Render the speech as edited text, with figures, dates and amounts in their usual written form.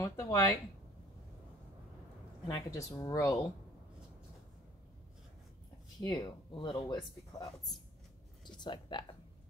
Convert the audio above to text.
With the white, and I could just roll a few little wispy clouds, just like that.